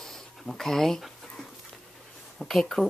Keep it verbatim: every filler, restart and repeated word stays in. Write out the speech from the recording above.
Okay? Okay, Coop.